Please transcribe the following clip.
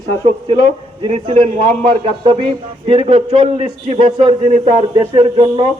শাসক ছিল, যিনি ছিলেন মুয়াম্মার গাদ্দাফি। দীর্ঘ 40টি বছর যিনি তার দেশের জন্য,